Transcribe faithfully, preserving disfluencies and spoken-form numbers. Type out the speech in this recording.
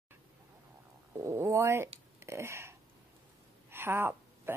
What happened?